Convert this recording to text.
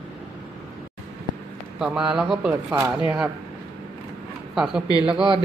ต่อมาเราก็เปิดฝาเนี่ยครับ ฝาเครื่องปริ้นแล้วก็